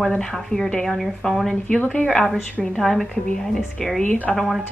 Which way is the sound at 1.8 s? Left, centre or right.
Left.